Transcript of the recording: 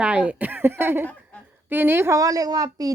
ช่ ปีนี้เขาว่าเรียกว่าปี